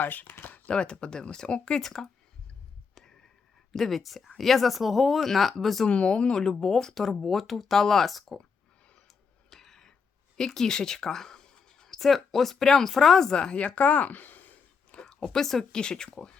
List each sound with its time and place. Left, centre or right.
0.0 s speech: left
0.4 s a sound: left
0.7 s speech: centre
2.9 s a sound: centre
3.7 s speech: centre
5.9 s speech: centre
9.5 s a sound: centre
10.3 s speech: centre
13.3 s speech: centre; by 14.4 s left
14.9 s speech: centre